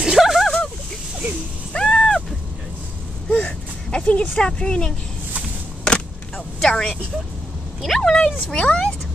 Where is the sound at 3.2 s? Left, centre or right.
Left.